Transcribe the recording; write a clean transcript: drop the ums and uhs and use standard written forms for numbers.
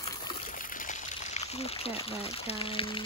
Look at that, guys.